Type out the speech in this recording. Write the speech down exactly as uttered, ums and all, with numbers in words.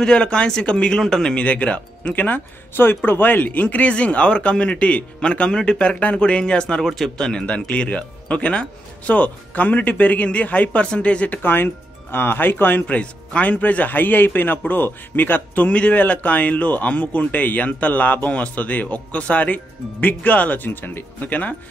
వేల కాయిన్స్ ఇంకా మిగిలి ఉంటున్నాయి మీ దగ్గర, ఓకేనా. సో ఇప్పుడు while increasing our community, మన కమ్యూనిటీ పెరగడానికి కూడా ఏం చేస్తున్నారు కూడా చెప్తాను నేను దాన్ని క్లియర్గా, ఓకేనా. సో కమ్యూనిటీ పెరిగింది, high percentage at coin high coin price coin price high అయిపోయినప్పుడు మీకు ఆ తొమ్మిది వేల కాయిన్లు అమ్ముకుంటే ఎంత లాభం వస్తుంది ఒక్కసారి బిగ్గా ఆలోచించండి, ఓకేనా.